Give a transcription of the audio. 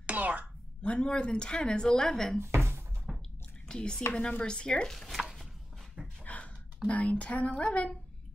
More. One more than 10 is 11. Do you see the numbers here? 9, 10, 11.